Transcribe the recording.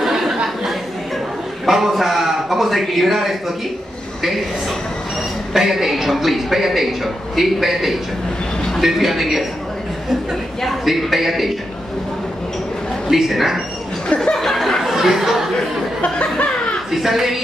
Vamos a equilibrar esto aquí, ¿ok? Pay attention, please, pay attention. ¿Sí? Pay attention. Estoy estudiando inglés. ¿Sí? Pay attention. Listen, ¿ah? Si sale bien.